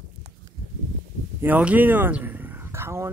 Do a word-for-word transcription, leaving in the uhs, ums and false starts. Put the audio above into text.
여기는 강원.